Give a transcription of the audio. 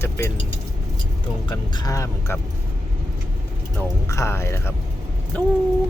จะเป็น ตรงกันข้ามกับ หนองคายนะครับ นู่